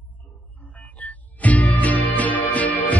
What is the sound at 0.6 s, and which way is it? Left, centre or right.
Music, left.